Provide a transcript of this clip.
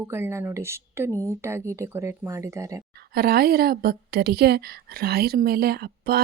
ಹೂಗಳನ್ನ ನೋಡಿ ಎಷ್ಟು ನೀಟಾಗಿ ಡೆಕೋರೇಟ್ ಮಾಡಿದ್ದಾರೆ. ರಾಯರ ಭಕ್ತರಿಗೆ ರಾಯರ ಮೇಲೆ ಅಪಾರ.